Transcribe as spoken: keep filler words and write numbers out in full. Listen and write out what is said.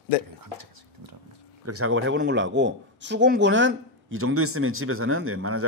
네. 그렇게 작업을 해보는 걸로 하고, 수공구는 이 정도 있으면 집에서는 웬만한.